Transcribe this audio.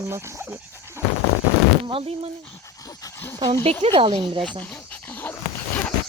Almak istiyor. Tamam, alayım anne. Tamam, bekle de alayım birazdan.